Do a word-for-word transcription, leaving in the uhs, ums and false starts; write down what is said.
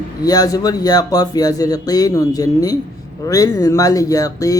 ইয়া জবর ইয়া, কফ ইয়া জের কি, নুন জেন্নি, ইলমাল ইয়াকিন।